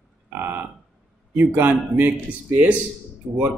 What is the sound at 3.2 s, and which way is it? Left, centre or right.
Speech, centre.